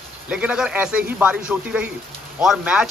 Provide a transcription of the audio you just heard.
लेकिन अगर ऐसे ही बारिश होती रही और मैच